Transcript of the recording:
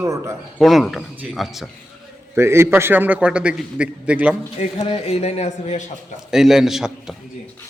15টা। 15টা। জি। আচ্ছা, তো এই পাশে আমরা কয়টা দেখলাম? এখানে এই লাইনে আছে ভাইয়া 7টা। এই লাইনে 7টা। জি।